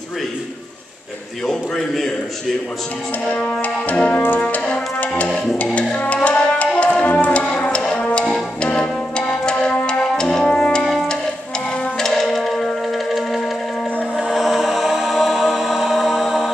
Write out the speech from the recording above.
Three, the old gray mare, she ain't what she used to be.